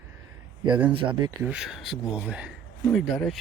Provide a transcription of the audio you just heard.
Jeden zabieg już z głowy. No i Dareczek.